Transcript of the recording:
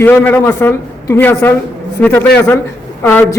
Madam असाल, तुम्ही असाल, स्मिताताई असाल.